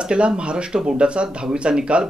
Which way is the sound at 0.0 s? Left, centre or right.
Right.